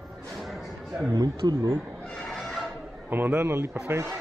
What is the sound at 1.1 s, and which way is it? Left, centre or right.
Speech, right.